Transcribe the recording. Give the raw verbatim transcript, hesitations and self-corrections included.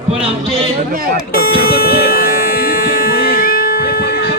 पण आमचे चेतन शेठ, दिलीप शेठ भोईर हे परीक्षा.